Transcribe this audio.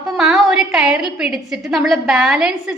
അപ്പം ആ ഒരു കയറിൽ പിടിച്ചിട്ട് നമ്മൾ ബാലൻസ്